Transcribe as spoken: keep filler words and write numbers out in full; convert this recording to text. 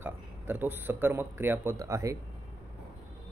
तर तो सकर्मक क्रियापद आहे.